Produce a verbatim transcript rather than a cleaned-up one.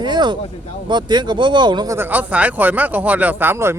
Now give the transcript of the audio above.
บ่เตียงกับบ่เว้าเนาะก็เอาสายข่อยมาก็ฮอดแล้วสามร้อย